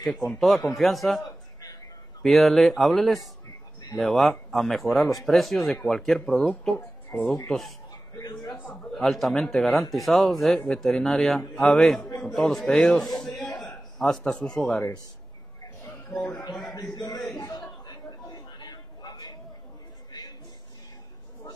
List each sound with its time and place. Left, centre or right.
0.0 s speech: centre
2.2 s speech: centre
8.2 s a man's voice: left
8.9 s a man's voice: centre
16.9 s a man's voice: left
17.4 s chatter: left
20.1 s a sound: left